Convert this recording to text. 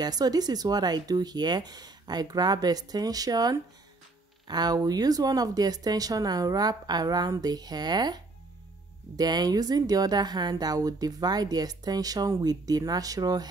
So this is what I do here. I grab extension. I will use one of the extension and wrap around the hair. Then using the other hand, I will divide the extension with the natural